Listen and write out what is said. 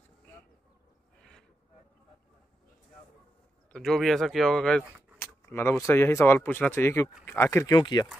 तो जो भी ऐसा किया होगा गाइस, मतलब उससे यही सवाल पूछना चाहिए कि आखिर क्यों किया।